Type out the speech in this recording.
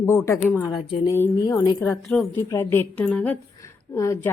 বউটাকে মারার জন্য। এই নিয়ে অনেক রাত্র অবধি প্রায় 1:30 নাগাদ।